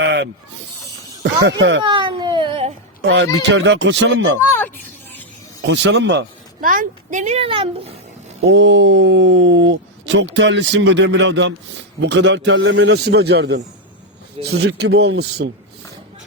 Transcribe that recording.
Aynen. Ay, bir kere daha koşalım mı? Koşalım mı? Ben demir adam. Oo, çok terlisin be demir adam. Bu kadar terlemeyi nasıl becerdin? Sucuk gibi olmuşsun.